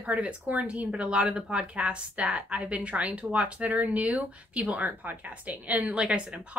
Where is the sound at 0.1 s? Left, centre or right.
Right.